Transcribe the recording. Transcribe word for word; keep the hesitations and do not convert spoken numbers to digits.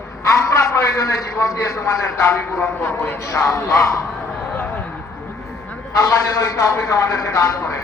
আমরা প্রয়োজনে জীবন দিয়ে তোমাদের দাবি পূরণ করবো ইনশাআল্লাহ। আল্লাহ যেন ওই তৌফিক আমাদেরকে দান করে।